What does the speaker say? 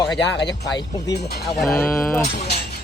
ขยะก็ยังไป บางทีมันเอาบ่ได้